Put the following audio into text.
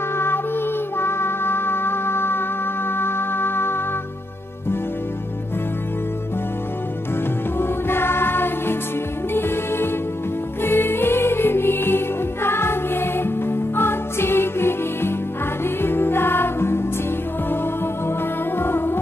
오 나의 주님, 그 이름이 온 땅에 어찌 그리 아름다운지요.